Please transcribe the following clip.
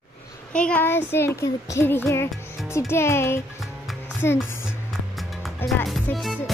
Hey guys, Danica the Kitty here. Today, since I got 6